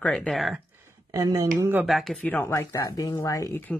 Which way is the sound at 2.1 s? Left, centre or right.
Left.